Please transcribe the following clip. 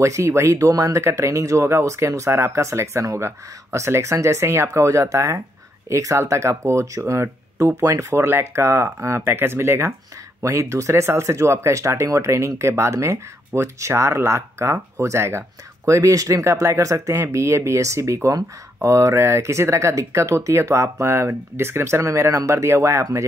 वही 2 मंथ का ट्रेनिंग जो होगा उसके अनुसार आपका सिलेक्शन होगा। और सिलेक्शन जैसे ही आपका हो जाता है, 1 साल तक आपको 2.4 लाख का पैकेज मिलेगा। वहीं दूसरे साल से जो आपका स्टार्टिंग और ट्रेनिंग के बाद में वो 4 लाख का हो जाएगा। कोई भी स्ट्रीम का अप्लाई कर सकते हैं, BA, BSc, BCom। और किसी तरह का दिक्कत होती है तो आप डिस्क्रिप्शन में मेरा नंबर दिया हुआ है, आप मुझे।